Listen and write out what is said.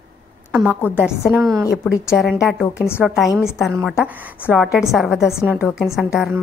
మాకు దర్శనం ఎప్పుడు ఇచ్చారంటే ఆ టోకెన్స్లో టైం ఇస్తారనమాట. స్లాటెడ్ సర్వదర్శనం టోకెన్స్ అంటారనమాట.